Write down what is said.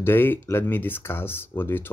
Today, let me discuss what we